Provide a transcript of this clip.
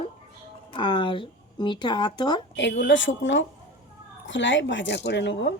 আর মিঠা আতর, এগুলো শুকনো খোলায় ভাজা করে নেব।